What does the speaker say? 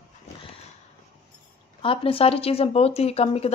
आपने सारी चीज़ें बहुत ही कम मिकदार।